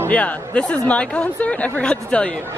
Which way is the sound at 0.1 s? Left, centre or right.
Centre.